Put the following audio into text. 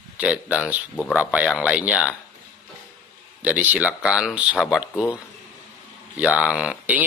Cat dan beberapa yang lainnya. Jadi silakan sahabatku yang ingin.